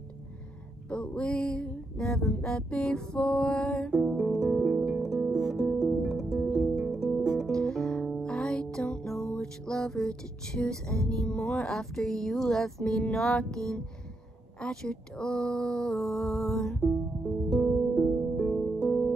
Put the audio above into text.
But we've never met before. I don't know which lover to choose anymore after you left me knocking at your door.